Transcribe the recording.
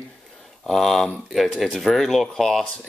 It's very low cost.